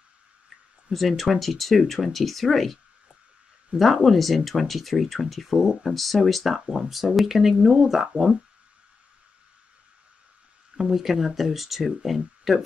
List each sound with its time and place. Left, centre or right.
0.9 s speech: centre
6.6 s speech: centre
7.2 s speech: centre
7.6 s speech: centre
10.8 s a sound: centre
11.1 s speech: centre